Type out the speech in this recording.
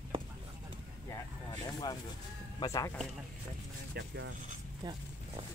Dạ, rồi để em qua em được. Bà xã cầm em để em chụp cho. Dạ.